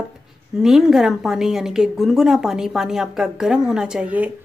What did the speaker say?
नीम गर्म पानी यानी कि गुनगुना पानी, पानी आपका गर्म होना चाहिए।